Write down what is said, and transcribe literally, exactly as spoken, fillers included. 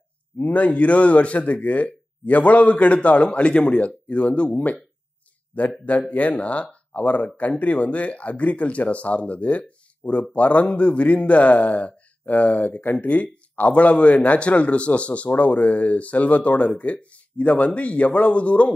இன்னும் இருபது வருஷத்துக்கு எவ்வளவு கெடுத்தாலும் அழிக்க முடியாது. இது வந்து உண்மை. That that ஏன்னா அவர் கண்ட்ரி வந்து அக்ரிகல்ச்சரை சார்ந்தது, ஒரு பரந்து விரிந்த கண்ட்ரி, அவ்வளவு நேச்சுரல் ரிசோர்சஸோட ஒரு செல்வத்தோட இருக்கு. இதை வந்து எவ்வளவு தூரம்.